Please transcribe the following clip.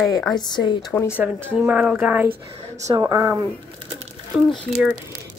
I'd say 2017 model, guys. So, in here,